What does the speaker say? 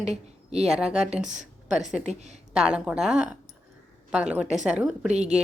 ఈ ఎర్ర గార్డెన్స్ పరిస్థితి. తాళం కూడా పగలగొట్టేశారు. ఇప్పుడు ఈ గేట్.